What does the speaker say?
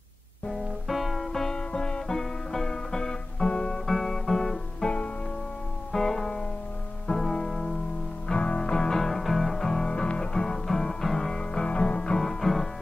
(no speech)